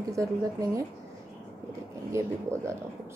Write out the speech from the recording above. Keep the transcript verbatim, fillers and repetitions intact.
की ज़रूरत नहीं है। ये देखें, ये भी बहुत ज़्यादा।